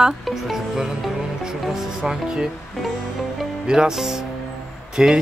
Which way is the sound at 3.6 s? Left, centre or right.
Centre.